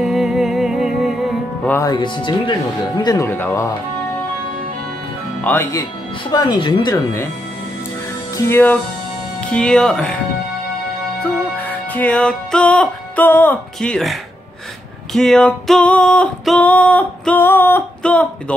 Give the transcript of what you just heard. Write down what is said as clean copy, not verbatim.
와, 이게 진짜 힘든 노래다. 힘든 노래다. 와. 아, 이게 후반이 좀 힘들었네. 기억, 기억, 또, 기억, 또, 또, 기억, 또, 또, 또, 또.